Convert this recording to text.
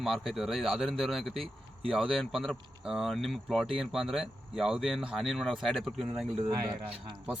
Mark ಐತೆ. ಅದರಿಂದ ಏನಾಕೈತಿ, ಯಾವುದೇ ಏನಪ್ಪ ಅಂದ್ರೆ ನಿಮ್ಮ ಪ್ಲಾಟಿಗೆ ಏನಪ್ಪ ಅಂದ್ರೆ ಯಾವುದೇ ಏನು ಹಾನಿ ಮಾಡೋ ಸೈಡ್ ಎಫೆಕ್ಟ್ ಏನು ಇರಂಗಿಲ್ಲ ಇದರಿಂದ. ಇರಲ್ಲ, ಹಾಂ. ಫಸ್ಟ್.